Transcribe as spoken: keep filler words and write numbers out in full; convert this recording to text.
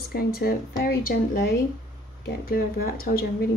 Just going to very gently get glue everywhere. I told you I'm really